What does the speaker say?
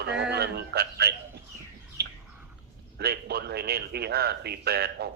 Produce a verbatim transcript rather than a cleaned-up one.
หกหนึ่งกัดไป เลขบนให้เน้นที่ห้าสี่แปดหก